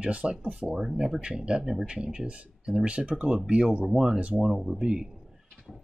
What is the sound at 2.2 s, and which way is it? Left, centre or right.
Speech, right.